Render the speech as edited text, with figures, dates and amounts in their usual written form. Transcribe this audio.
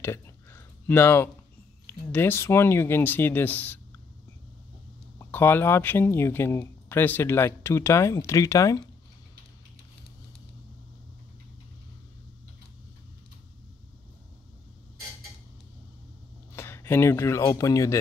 Now this one, you can see this call option. You can press it like 2 times, 3 times. And it will open you this.